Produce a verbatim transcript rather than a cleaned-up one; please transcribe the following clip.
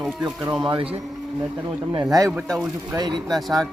ઉપયોગ કરવામાં આવે છે. અને અત્યારે હું તમને લાઈવ બતાવું છું કઈ રીતના શાક.